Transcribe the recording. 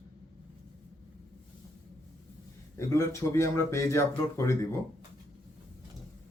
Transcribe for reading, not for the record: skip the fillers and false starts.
এগুলোর ছবি আমরা পেজে আপলোড করে দিব।